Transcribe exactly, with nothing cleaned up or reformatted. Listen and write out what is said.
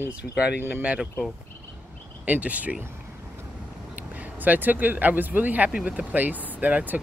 Regarding the medical industry. So I took it, I was really happy with the place that I took.